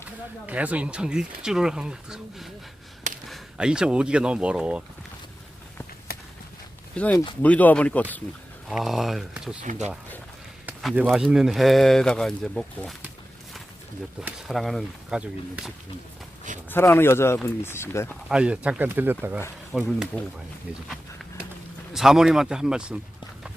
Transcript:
계속 인천 일주를 하는 것도. 아, 인천 오기가 너무 멀어. 회장님, 무의도 와보니까 어떻습니까? 아, 좋습니다. 이제 맛있는 회다가 이제 먹고 이제 또 사랑하는 가족이 있는 집도 이제 사랑하는 여자분 있으신가요? 아, 예, 잠깐 들렸다가 얼굴 좀 보고 가요, 예정. 사모님한테 한 말씀.